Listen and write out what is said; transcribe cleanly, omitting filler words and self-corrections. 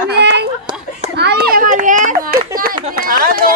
Bien. Alguien, alguien. Ah, no.